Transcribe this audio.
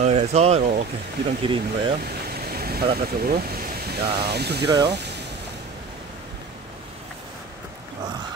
마을에서 이렇게 이런 길이 있는 거예요. 바닷가 쪽으로. 야, 엄청 길어요.